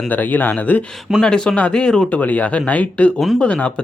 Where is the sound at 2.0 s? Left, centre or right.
Left.